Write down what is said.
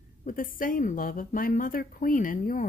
With the same love of my mother queen and yours.